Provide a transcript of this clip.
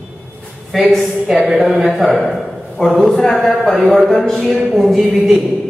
Fix capital method. और दूसरा आता है परिवर्तनशील पूंजी विधि।